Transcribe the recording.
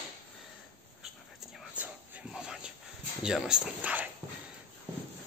Już nawet nie ma co filmować. Idziemy stąd dalej.